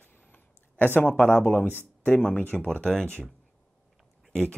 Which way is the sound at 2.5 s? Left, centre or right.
Centre.